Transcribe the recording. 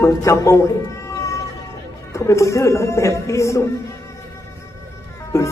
มึงจำเอาไว้ ทำไมมึงดื้อรั้นแบบนี้ลูก มึง